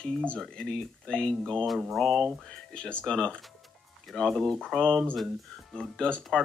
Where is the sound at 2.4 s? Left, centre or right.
Centre.